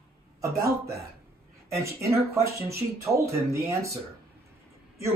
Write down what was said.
about that. And in her question, she told him the answer. Your